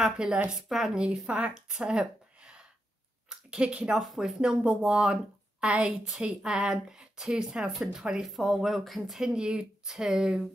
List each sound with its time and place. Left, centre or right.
0.0 s speech: centre
4.4 s speech: centre